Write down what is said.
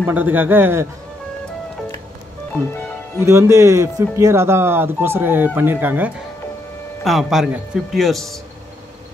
பண்ணுறதுக்காக இது வந்து 50 இயர் அதான் அதுக்கோசரம் பண்ணியிருக்காங்க. பாருங்கள், 50 இயர்ஸ்.